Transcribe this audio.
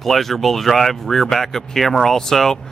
Pleasurable to drive, rear backup camera also.